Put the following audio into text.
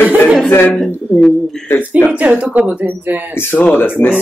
全然。スピリチュアルとかも全然。そうですね。